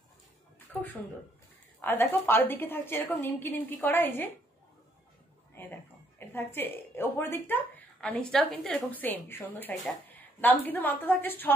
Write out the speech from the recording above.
খুব সুন্দর। আর দেখো পাড়ের দিকে থাকছে এরকম নিমকি নিমকি করা, এই যে এই দেখো এটা থাকছে ওপরের দিকটা, আর নিচটাও কিন্তু এরকম সেম। সুন্দর শাড়িটা, দাম কিন্তু মাত্র থাকছে।